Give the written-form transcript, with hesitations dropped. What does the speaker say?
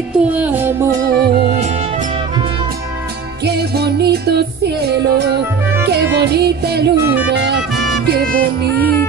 Amor. Qué bonito cielo, qué bonita luna, qué bonito.